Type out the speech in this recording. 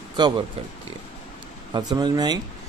Cover करती है। बात समझ में आई?